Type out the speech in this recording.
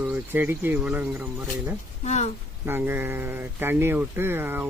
செடிக்கு இவ்வளோங்கிற முறையில் நாங்கள் தண்ணியை விட்டு.